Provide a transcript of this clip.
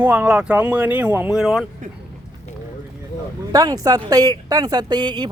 ห่วงหรอกสองมือนี้ห่วงมือโน้น ตั้งสติตั้งสติอี